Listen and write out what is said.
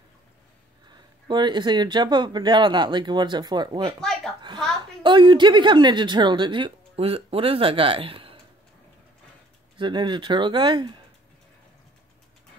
What, so you jump up and down on that, Lincoln. What's it for? What? It's like a popping. Oh, you did become Ninja Turtle, did you? What is that guy? Is it Ninja Turtle guy?